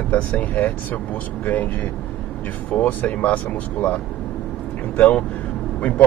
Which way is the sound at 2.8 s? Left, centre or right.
Left.